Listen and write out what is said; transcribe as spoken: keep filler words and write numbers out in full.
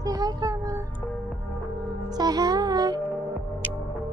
Say hi, Karma. Say hi.